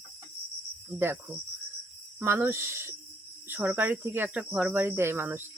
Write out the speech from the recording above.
দেখো, মানুষ সরকারি থেকে একটা ঘর বাড়ি দেয় মানুষকে।